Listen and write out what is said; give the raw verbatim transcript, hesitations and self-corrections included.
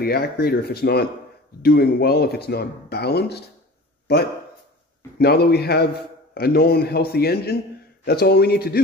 Accurate or if it's not doing well, if it's not balanced. But now that we have a known healthy engine, that's all we need to do.